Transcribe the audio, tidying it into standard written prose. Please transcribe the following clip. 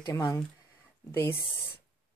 Among these.